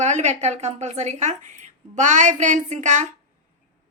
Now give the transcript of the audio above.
వాళ్ళు పెట్టాలి కంపల్సరీగా. బాయ్ ఫ్రెండ్స్ ఇంకా.